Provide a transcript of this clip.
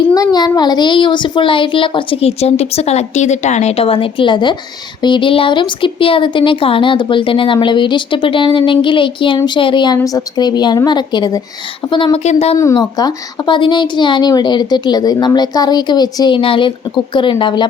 ഇന്നും ഞാൻ വളരെ യൂസ്ഫുൾ ആയിട്ടുള്ള കുറച്ച് kitchen tips collect ചെയ്തിട്ടാണ് കേട്ടോ വന്നിട്ടുള്ളത്. വീഡിയോ എല്ലാവരും സ്കിപ്പ് ചെയ്യാതെ തന്നെ കാണുക. അതുപോലെ തന്നെ നമ്മളെ വീഡിയോ ഇഷ്ടപ്പെടുകയാണെന്നുണ്ടെങ്കിൽ ലൈക്ക് ചെയ്യാനും ഷെയർ ചെയ്യാനും സബ്സ്ക്രൈബ് ചെയ്യാനും മറക്കരുത്. അപ്പോൾ നമുക്ക് എന്താണെന്ന് നോക്കാം. അപ്പോൾ അതിനായിട്ട് ഞാനിവിടെ എടുത്തിട്ടുള്ളത്, നമ്മൾ കറിയൊക്കെ വെച്ച് കഴിഞ്ഞാൽ കുക്കർ ഉണ്ടാവില്ല.